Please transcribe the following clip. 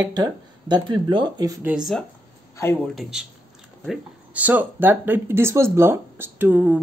That will blow if there is a high voltage, right? So that this was blown to